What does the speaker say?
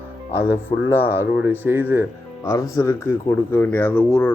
அதை ஃபுல்லாக அறுவடை செய்து அரசருக்கு கொடுக்க வேண்டிய அந்த ஊரோட.